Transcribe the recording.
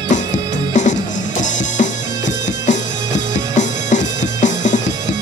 (no speech)